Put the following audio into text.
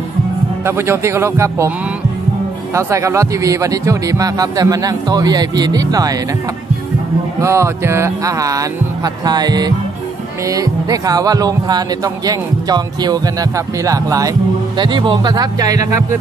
ท่านผู้ชมที่เคารพครับผม เท้าไซคำล้อทีวีวันนี้โชคดีมากครับแต่มานั่งโต๊ะ VIP นิดหน่อยนะครับ ก็เจออาหารผัดไทย มีได้ข่าวว่าโรงทานเนี่ยต้องแย่งจองคิวกันนะครับ มีหลากหลาย แต่ที่ผมประทับใจนะครับคือ